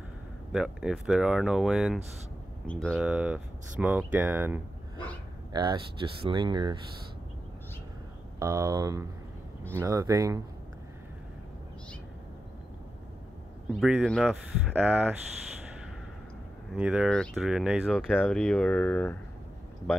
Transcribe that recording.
If there are no winds, the smoke and ash just lingers. Another thing, breathe enough ash either through your nasal cavity or by